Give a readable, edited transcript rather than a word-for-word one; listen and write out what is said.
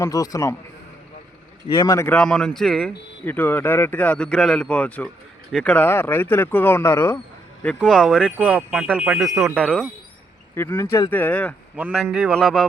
చూస్తున్నాం. ఏమని గ్రామం నుంచి ఇటు డైరెక్ట్గా దుగ్గిరాల వెళ్ళిపోవచ్చు. ఇక్కడ రైతులు ఎక్కువగా ఉన్నారు. ఎక్కువ వరి ఎక్కువ పంటలు పండిస్తూ ఉంటారు. ఇటు నుంచి వెళ్తే మున్నంగి, వల్లభ.